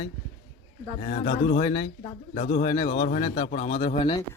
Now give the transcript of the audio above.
হ্যাঁ, দাদুর হয় নাই, দাদুর হয় নাই, বাবার হয় নাই, তারপর আমাদের হয় নাই।